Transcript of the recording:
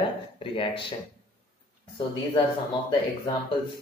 Reaction. So these are some of the examples.